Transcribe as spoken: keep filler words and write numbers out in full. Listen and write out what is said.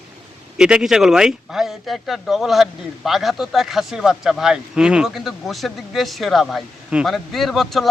এটা কি ছাগল ভাই? ভাই, এটা একটা ডবল হাড্ডির বাঘাতোতা খাসির বাচ্চা ভাই। এগুলো কিন্তু গোশের দিক দিয়ে সেরা ভাই, মানে দেড় বছর।